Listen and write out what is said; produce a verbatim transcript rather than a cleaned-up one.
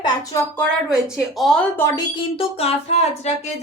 Patchwork করা রয়েছে। All body কিন্তু কাঁথা আজরাকে।